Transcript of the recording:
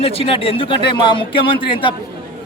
చిన్న, ఎందుకంటే మా ముఖ్యమంత్రి ఎంత.